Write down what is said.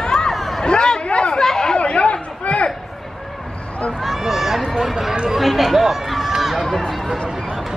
יד, שופט! לא.